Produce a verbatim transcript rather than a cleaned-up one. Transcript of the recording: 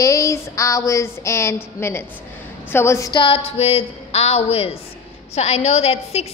Days, hours, and minutes. So we'll start with hours. So I know that six.